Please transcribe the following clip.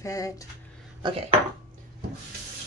Perfect. Okay.